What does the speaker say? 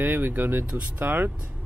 Okay, we're gonna do start.